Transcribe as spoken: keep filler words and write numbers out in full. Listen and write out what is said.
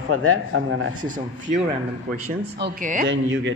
For that, I'm gonna ask you some few random questions. Okay. Then you get.